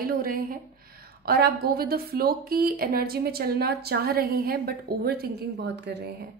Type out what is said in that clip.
हो रहे हैं और आप go with the flow की एनर्जी में चलना चाह रहे हैं, but over thinking बहुत कर रहे हैं।